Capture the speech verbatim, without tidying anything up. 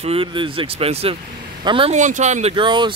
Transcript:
Food is expensive. I remember one time the girls.